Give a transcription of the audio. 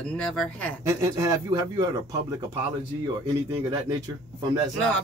Never happened. And have you heard a public apology or anything of that nature from that side? No,